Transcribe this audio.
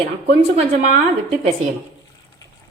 கொஞ்சம் கொஞ்சமாக விட்டு பிசையணும்.